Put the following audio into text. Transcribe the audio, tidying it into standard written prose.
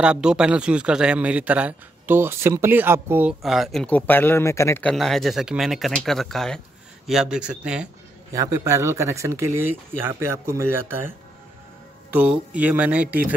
आप दो panels use कर रहे हैं मेरी तरह, तो सिंपली आपको इनको पैरेलल में कनेक्ट करना है, जैसा कि मैंने कनेक्ट कर रखा है। ये आप देख सकते हैं, यहाँ पे पैरेलल कनेक्शन के लिए यहाँ पे आपको मिल जाता है। तो ये मैंने T3